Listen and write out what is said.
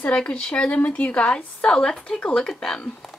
Said I could share them with you guys, so let's take a look at them.